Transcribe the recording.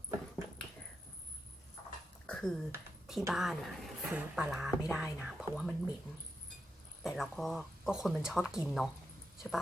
คือที่บ้านอะซื้อปลาร้าไม่ได้นะ เพราะว่ามันเหม็น แต่เราก็คนมันชอบกินเนาะใช่ปะ